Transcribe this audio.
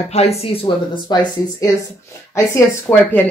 A Pisces, whoever the Pisces is. I see a Scorpion.